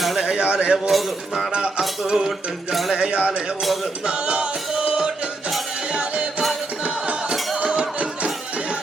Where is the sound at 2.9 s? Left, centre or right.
Right.